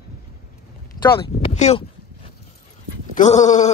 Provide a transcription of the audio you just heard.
Charlie, heel. Good.